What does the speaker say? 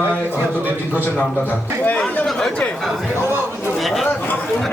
হয়তো দেবজিৎ ঘোষের নামটা থাকতো।